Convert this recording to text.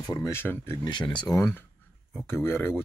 Information, ignition is on. Okay, we are able.